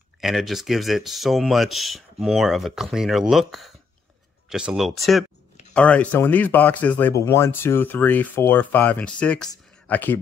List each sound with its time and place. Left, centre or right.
0.2 s speech: centre